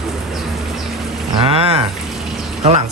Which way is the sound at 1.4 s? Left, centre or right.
Right.